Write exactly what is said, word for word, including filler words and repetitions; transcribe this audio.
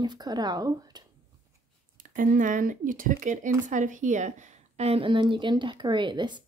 You've cut out, and then you tuck it inside of here, um, and then you can decorate this.